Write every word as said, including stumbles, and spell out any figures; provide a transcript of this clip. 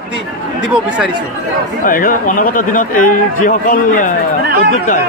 দি দিব বিচাৰিছোঁ। অনাগত দিনত এই যিসকল উদ্যোক্তাই।